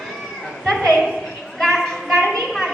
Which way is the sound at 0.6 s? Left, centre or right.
Centre.